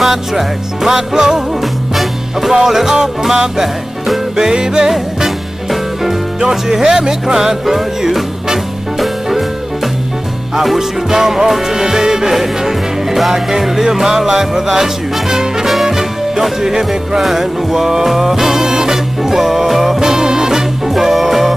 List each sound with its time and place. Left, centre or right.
0.0 s music: centre
1.6 s music: centre
2.5 s music: centre
4.4 s speech: right
6.4 s speech: centre
7.3 s music: centre
10.5 s music: centre
12.3 s music: centre
16.6 s speech: centre
17.2 s music: centre
20.0 s music: centre
20.9 s music: centre